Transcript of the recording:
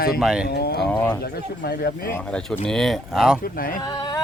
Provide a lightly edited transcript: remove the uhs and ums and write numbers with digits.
ชุดใหม่อ๋อ อยากได้ชุดใหม่แบบนี้ อ๋ออะไรชุดนี้เอา ชุดไหน